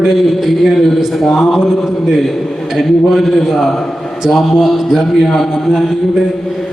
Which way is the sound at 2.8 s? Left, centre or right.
Centre.